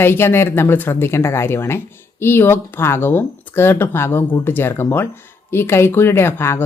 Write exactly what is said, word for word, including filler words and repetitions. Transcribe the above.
തയ്ക്കാൻ നേരത്ത് നമ്മൾ ശ്രദ്ധിക്കേണ്ട കാര്യമാണ്, ഈ യോക്ക് ഭാഗവും സ്കേർട്ട് ഭാഗവും കൂട്ടിച്ചേർക്കുമ്പോൾ ഈ കൈക്കുഴിയുടെ ആ ഭാഗം.